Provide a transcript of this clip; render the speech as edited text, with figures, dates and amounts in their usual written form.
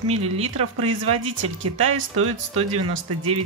мл, производитель Китая, стоит 199